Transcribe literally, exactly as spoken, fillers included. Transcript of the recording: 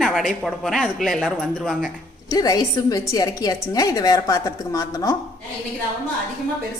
நான் வடையை போட போகிறேன். அதுக்குள்ளே எல்லாரும் வந்துருவாங்க. ரைஸும் வச்சு இறக்கியாச்சுங்க. இதை வேறு பாத்திரத்துக்கு மாற்றணும். இன்றைக்கி நான் ஒன்றும் அதிகமாக பெருசாக.